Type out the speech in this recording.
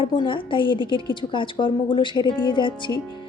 পারবো না, তাই এদিকের কিছু কাজকর্মগুলো সেরে দিয়ে যাচ্ছি।